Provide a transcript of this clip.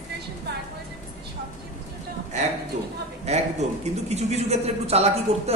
একদম একদম, কিন্তু কিছু কিছু ক্ষেত্রে একটু চালাকি করতে।